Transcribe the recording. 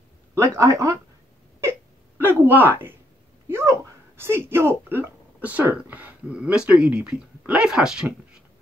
Like, why? You don't see, yo, sir, Mr. EDP, life has changed.